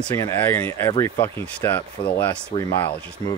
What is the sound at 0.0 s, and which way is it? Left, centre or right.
Speech, centre.